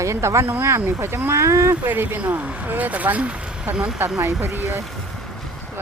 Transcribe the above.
เห็นตะวันงามๆนี่ข่อยจะมากเลยเด้พี่น้องเออตะวันถนนตัดใหม่พอดีเลย